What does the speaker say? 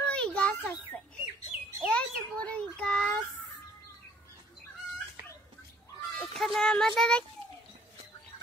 বড়ই গাছ আছে, এই যে বড়ই গাছ। এখানে আমাদের।